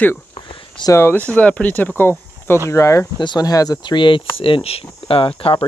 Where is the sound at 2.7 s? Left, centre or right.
Left.